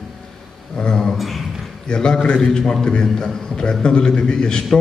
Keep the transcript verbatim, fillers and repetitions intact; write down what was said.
ಎಲ್ಲ ಕಡೆ ರೀಚ್ ಮಾಡ್ತೀವಿ ಅಂತ ಪ್ರಯತ್ನದಲ್ಲಿದ್ದೀವಿ. ಎಷ್ಟೋ.